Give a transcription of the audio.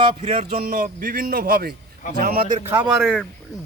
ফেরার জন্য বিভিন্নভাবে যে আমাদের খাবারের।